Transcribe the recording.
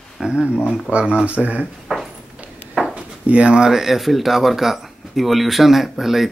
Mount पारनासे है। ये हमारे एफिल टावर का इवोल्यूशन है, पहले।